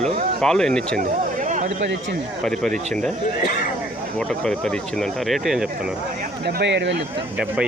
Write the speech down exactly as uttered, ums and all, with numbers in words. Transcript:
పాలు ఎన్ని ఇచ్చింది? పది పది ఇచ్చింది. పది పది ఇచ్చిందా? పూటకు పది పది ఇచ్చిందంట. రేటు ఏం చెప్తున్నారు? డెబ్బై ఏడు వేలు చెప్తాను. డెబ్బై.